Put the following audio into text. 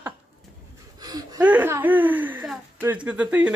तो इसको तो।